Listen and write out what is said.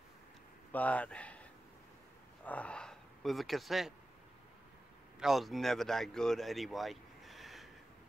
But with a cassette, I was never that good anyway.